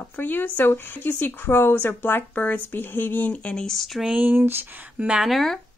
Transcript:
For you. So if you see crows or black birds behaving in a strange manner,